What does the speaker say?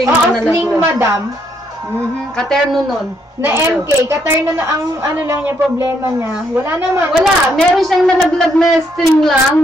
Oo, sling, madam. Katerno nun. Na MK, katerno na ang ano lang niya, problema niya. Wala naman. Wala. Meron siyang nalaglag na string lang.